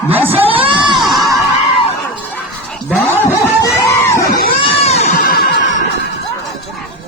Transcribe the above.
Basava! Baahubali!